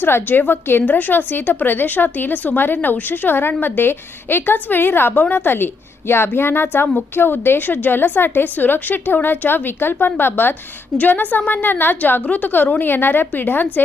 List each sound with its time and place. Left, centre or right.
0.0 s a woman's voice: left
10.9 s a woman's voice: left
12.2 s a woman's voice: left